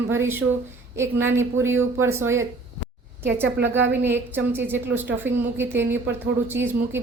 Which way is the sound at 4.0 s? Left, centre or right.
Centre.